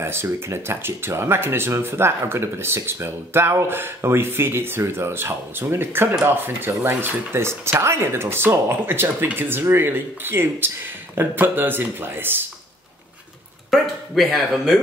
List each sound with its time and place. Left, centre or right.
0.0 s speech: right
13.7 s speech: centre